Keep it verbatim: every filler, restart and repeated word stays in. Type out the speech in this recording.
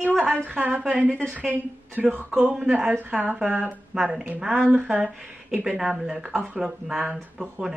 Nieuwe uitgave en dit is geen terugkomende uitgave, maar een eenmalige. Ik ben namelijk afgelopen maand begonnen.